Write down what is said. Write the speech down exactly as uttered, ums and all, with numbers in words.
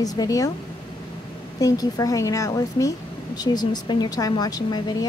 Video. Thank you for hanging out with me and choosing to spend your time watching my video.